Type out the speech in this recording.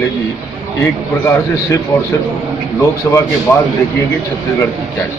एक प्रकार से सिर्फ और सिर्फ लोकसभा के बाद देखिए कि छत्तीसगढ़ की क्या।